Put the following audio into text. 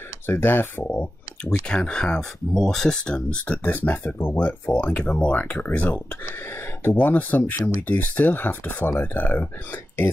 So therefore, we can have more systems that this method will work for and give a more accurate result. The one assumption we do still have to follow, though, is